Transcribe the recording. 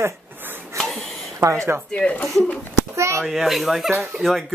Alright, let's go. Let's do it. Oh yeah, you like that? You like